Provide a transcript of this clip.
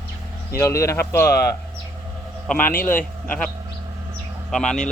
นี่เราเรือนะครับก็ ประมาณนี้เลยนะครับ ประมาณนี้